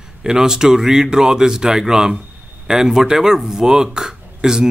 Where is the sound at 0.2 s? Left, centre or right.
Centre.